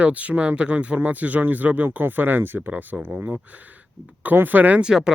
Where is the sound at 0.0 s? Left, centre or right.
Right.